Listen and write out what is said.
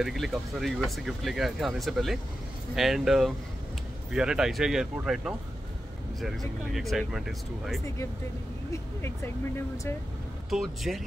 Jerry के लिए काफ़ी सारे यूएस से गिफ्ट लेके आए थे आने से पहले and we are at IGI airport right now. Jerry से मिलने की excitement is too high. Gift देने की एक्साइटमेंट है मुझे। तो जेरी।